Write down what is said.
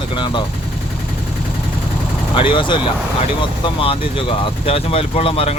നിൽക്കണ കണ്ടോ, അടിവശമില്ല, അടി മൊത്തം മാന്തി വെച്ചേക്കുക. അത്യാവശ്യം വലിപ്പമുള്ള മരങ്ങൾ.